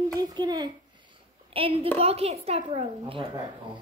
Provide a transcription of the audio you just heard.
I'm just gonna, and the ball can't stop rolling. I'll be right back, Cole.